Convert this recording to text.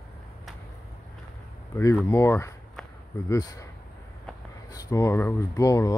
But even more with this storm, it was blowing a